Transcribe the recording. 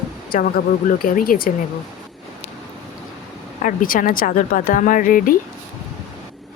জামা কাপড়গুলোকে আমি কেচে নেব। আর বিছানার চাদর পাতা আমার রেডি।